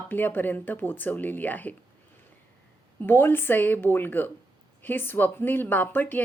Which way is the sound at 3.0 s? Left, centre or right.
Left.